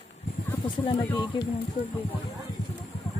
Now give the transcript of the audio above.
Ito po sila nag-iigib ng tubig.